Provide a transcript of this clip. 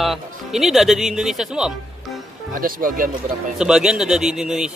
Ini udah ada di Indonesia semua, Om? Ada sebagian beberapa yang. Sebagian ada di Indonesia.